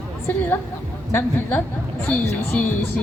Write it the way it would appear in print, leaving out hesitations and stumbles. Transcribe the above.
스릴러? 난 빌런? 시, 시, 시.